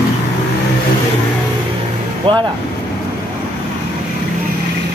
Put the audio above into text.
Voilà.